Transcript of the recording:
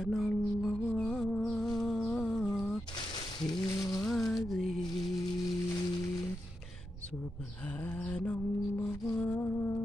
Subhanallahil azim. Subhanallah.